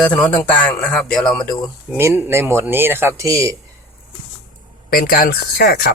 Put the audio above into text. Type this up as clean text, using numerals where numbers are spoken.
ถนนต่างๆนะครับ เดี๋ยวเรามาดูมิ้นในโหมดนี้นะครับที่ เป็นการแค่ขับ